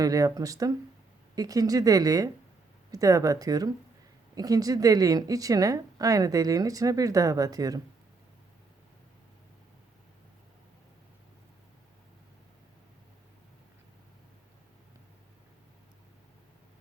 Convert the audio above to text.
Öyle yapmıştım. İkinci deliği bir daha batıyorum. İkinci deliğin içine, aynı deliğin içine bir daha batıyorum.